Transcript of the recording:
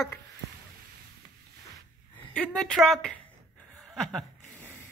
In the truck.